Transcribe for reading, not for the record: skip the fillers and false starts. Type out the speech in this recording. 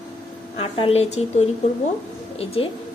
আটা লেচি তৈরি করব। এই যে।